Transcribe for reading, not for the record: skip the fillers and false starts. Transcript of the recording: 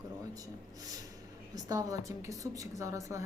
Коротше, поставила Тімки супчик, зараз.